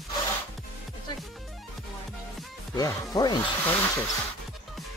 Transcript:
It's like 4 inches. Yeah, 4 inch, 4 inches.